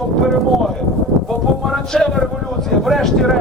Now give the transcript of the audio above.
Перемоги. Бо помаранчева революція, врешті-решт.